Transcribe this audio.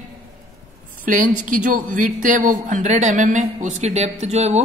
flange की जो width है वो 100 mm है, उसकी डेप्थ जो है वो